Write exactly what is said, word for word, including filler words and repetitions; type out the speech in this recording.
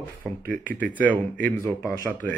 Von Ki Teitzeh und ebenso Parashat Re'eh.